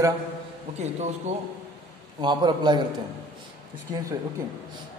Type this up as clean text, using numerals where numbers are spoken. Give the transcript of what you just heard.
Okay, तो उसको वहाँ पर अप्लाई करते हैं स्किन पे, ओके।